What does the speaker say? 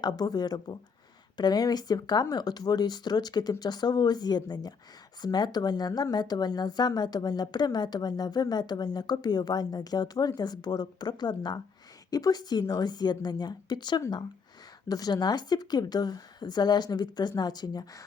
Або виробу. Прямими стібками утворюють строчки тимчасового з'єднання: зметувальна, наметувальна, заметувальна, приметувальна, виметувальна, копіювальна, для утворення зборок, прокладна, і постійного з'єднання, підшивна. Довжина стібків залежно від призначення.